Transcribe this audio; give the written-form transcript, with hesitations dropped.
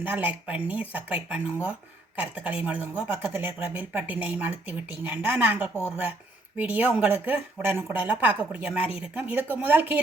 Like பண்ணி subscribe பண்ணுங்க, கருத்துக்களையும் எழுதுங்க. பக்கத்தில் இருக்கிற பெல் பட்டினையும் அழுத்தி விட்டீங்கன்னா நாங்கள் போடுற வீடியோ உங்களுக்கு உடனுக்குடனே பார்க்கக்கூடிய மாதிரி இருக்கும். இதுக்கு முதல் கீரை.